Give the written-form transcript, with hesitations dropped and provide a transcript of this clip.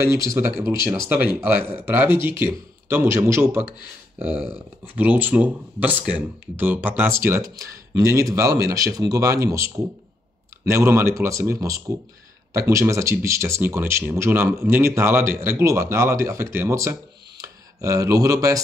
Protože jsme tak evolučně nastavení, ale právě díky tomu, že můžou pak v budoucnu brzkém do 15 let měnit velmi naše fungování mozku, neuromanipulacemi v mozku, tak můžeme začít být šťastní konečně. Můžou nám měnit nálady, regulovat nálady, afekty, emoce. Dlouhodobé.